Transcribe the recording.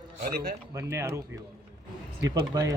બંને આરોપીઓ દીપકભાઈ.